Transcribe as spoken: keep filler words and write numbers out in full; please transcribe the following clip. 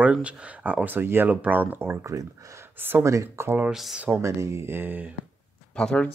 Orange, uh, also yellow, brown or green. So many colors, so many uh, patterns.